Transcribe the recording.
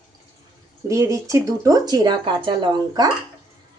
দিয়ে দিচ্ছি দুটো চেরা কাঁচা লঙ্কা।